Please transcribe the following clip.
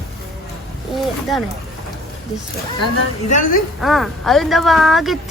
ഈ ഇതാണ് this one. ഇതാണിത്. ആ, അതെന്താ വാഗ.